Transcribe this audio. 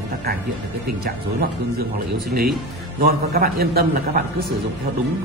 Chúng ta cải thiện được cái tình trạng rối loạn cương dương hoặc là yếu sinh lý. Rồi, và các bạn yên tâm là các bạn cứ sử dụng theo đúng.